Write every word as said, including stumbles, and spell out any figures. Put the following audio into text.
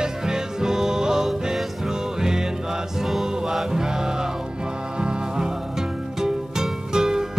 Desprezou, destruindo a sua calma.